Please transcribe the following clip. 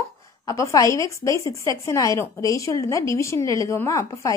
அப்போ 5x by 6xன்னு ஆயிரும். ரேஷியோவில் இருந்தால் டிவிஷனில் எழுதுவோமா? அப்போ 5.